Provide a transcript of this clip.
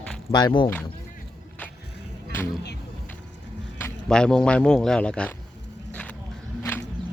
บ่ายโมงครับ บ่ายโมงบ่ายโมงแล้วแล้วก็